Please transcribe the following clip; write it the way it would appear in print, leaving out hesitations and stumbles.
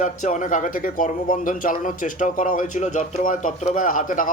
যাচ্ছে। অনেক আগে থেকে কর্মবন্ধন চালানোর চেষ্টাও করা হয়েছিল, যত্র ব্যয় তত্র ব্যয়, হাতে টাকা।